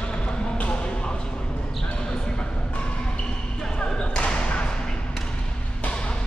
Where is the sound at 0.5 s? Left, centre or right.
Left.